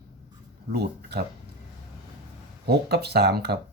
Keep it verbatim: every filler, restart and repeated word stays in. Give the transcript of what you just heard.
รูดครับ หกกับสามครับ